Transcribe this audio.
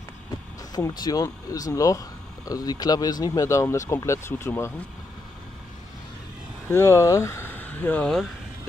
Funktion ist ein Loch. Also die Klappe ist nicht mehr da, um das komplett zuzumachen. Ja, ja.